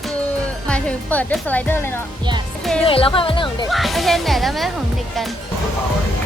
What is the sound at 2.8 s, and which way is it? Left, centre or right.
Speech, left.